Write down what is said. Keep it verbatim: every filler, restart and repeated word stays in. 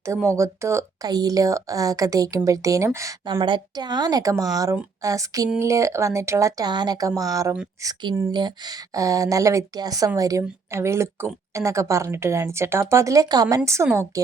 മുഖത്ത് കയ്യിൽ ഒക്കെ തേക്കുമ്പോഴത്തേനും നമ്മുടെ ടാനൊക്കെ മാറും, സ്കിന്നിൽ വന്നിട്ടുള്ള ടാനൊക്കെ മാറും, സ്കിന്നിൽ നല്ല വ്യത്യാസം വരും, വെളുക്കും എന്നൊക്കെ പറഞ്ഞിട്ട് കാണിച്ചിട്ടോ. അപ്പോൾ അതിലെ കമൻസ് നോക്കി.